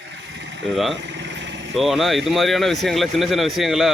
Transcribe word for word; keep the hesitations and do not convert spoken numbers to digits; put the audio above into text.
இதுதான். ஸோ ஆனால் இது மாதிரியான விஷயங்களை, சின்ன சின்ன விஷயங்களை.